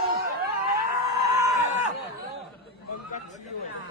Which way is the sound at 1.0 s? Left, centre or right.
Centre.